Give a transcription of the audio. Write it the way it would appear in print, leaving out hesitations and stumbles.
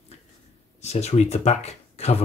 So let's read the back cover.